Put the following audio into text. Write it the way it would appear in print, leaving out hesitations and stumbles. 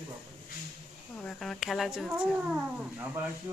ও, এখন খেলা চলছে। আবার।